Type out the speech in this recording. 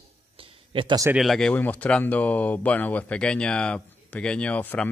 Esta serie en la que voy mostrando, bueno, pues pequeños fragmentos.